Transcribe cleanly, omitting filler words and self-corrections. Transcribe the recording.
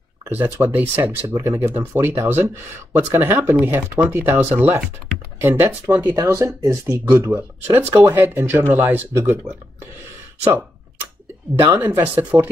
Because that's what they said. We said we're going to give them 40,000. What's going to happen? We have 20,000 left. And that's 20,000 is the goodwill. So let's go ahead and journalize the goodwill. So Don invested 40.